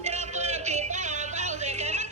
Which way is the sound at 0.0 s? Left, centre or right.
Right.